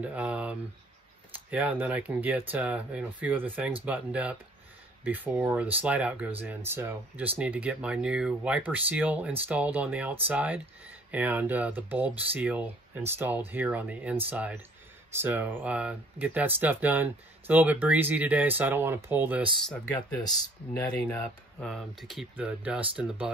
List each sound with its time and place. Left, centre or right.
0.0 s speech: centre
19.7 s speech: centre